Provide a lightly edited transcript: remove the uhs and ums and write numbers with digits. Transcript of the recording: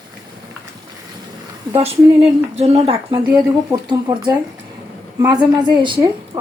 10 মিনিটের জন্য ঢাকনা দিয়ে দেবো প্রথম পর্যায়ে। মাঝে মাঝে এসে।